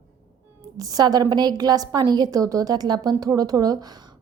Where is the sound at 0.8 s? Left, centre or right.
Centre.